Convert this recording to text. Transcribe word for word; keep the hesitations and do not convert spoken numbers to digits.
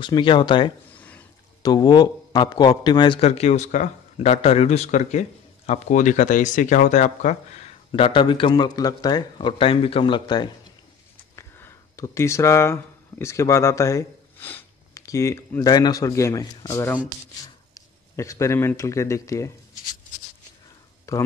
उसमें क्या होता है, तो वो आपको ऑप्टिमाइज़ करके उसका डाटा रिड्यूस करके आपको वो दिखाता है। इससे क्या होता है, आपका डाटा भी कम लगता है और टाइम भी कम लगता है। तो तीसरा इसके बाद आता है कि डायनासोर गेम है। अगर हम एक्सपेरिमेंटल के देखते हैं। तो हम।